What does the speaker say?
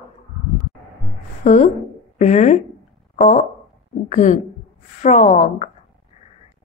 F R O G, frog.